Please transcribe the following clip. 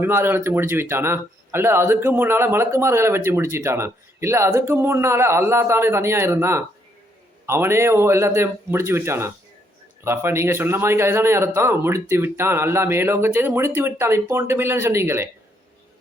நபிமார்களை வச்சு முடிச்சு விட்டானா? அல்ல அதுக்கு முன்னால மலக்குமார்களை வச்சு முடிச்சிட்டானா? இல்லை அதுக்கு முன்னால அல்லாஹ் தானே தனியா இருந்தான், அவனே எல்லாத்தையும் முடிச்சு விட்டானா? ரஃபா நீங்க சொன்ன மாதிரி அதுதானே அர்த்தம். முடித்து விட்டான், அல்லாஹ் மேலோங்க செய்து முடித்து விட்டான், இப்போ ஒன்றும் இல்லைன்னு சொன்னீங்களே.